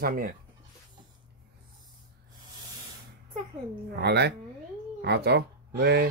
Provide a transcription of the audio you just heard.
上面。这很难。好，来，好，走，对。